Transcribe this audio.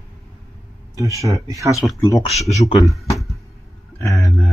Dus ik ga eens wat loks zoeken. En